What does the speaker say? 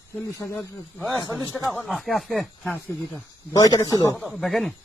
40,000। 40 টাকা। আজকে, আজকে, হ্যাঁ, আজকে যেটা। কয় টাকা ছিল? ব্যাগে?